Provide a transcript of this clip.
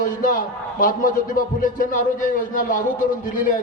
योजना, महात्मा ज्योतिबा फुले जन आरोग्य योजना लागू करून दिलेली आहे.